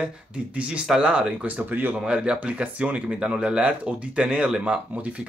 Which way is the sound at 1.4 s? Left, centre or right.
Right.